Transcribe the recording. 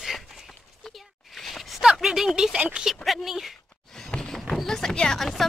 Yeah. Stop reading this and keep running. Looks like we are on some